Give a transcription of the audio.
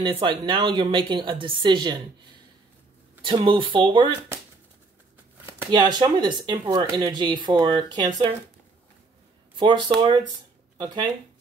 And it's like now you're making a decision to move forward. Yeah, show me this Emperor energy for Cancer. Four Swords, okay.